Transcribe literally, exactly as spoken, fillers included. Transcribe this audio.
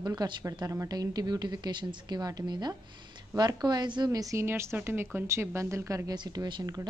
డబ్బులు ఖర్చు పెడతారన్నమాట ఇంటి బ్యూటిఫికేషన్స్కి వాటి మీద. వర్క్ వైజ్ మీ సీనియర్స్ తోటి మీకు కొంచెం ఇబ్బందులు కలిగే సిట్యువేషన్ కూడా.